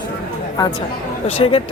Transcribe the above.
আচ্ছা, তো সেক্ষেত্রে।